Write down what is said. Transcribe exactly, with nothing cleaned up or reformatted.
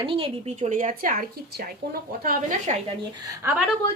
Running এ BP চলে যাচ্ছে, আর কি চাই, কোনো কথা হবে না শাড়িটা নিয়ে। আবারও বলছি।